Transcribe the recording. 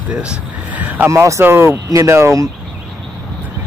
This. I'm also, you know,